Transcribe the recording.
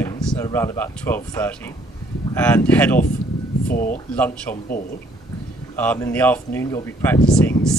Around about 12:30 and head off for lunch on board. In the afternoon you'll be practicing.